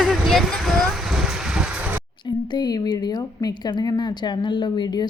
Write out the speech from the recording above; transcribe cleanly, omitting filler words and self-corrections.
ఎందుకు? ఇంతే ఈ వీడియో. మీకు కనుక నా ఛానల్లో వీడియోస్.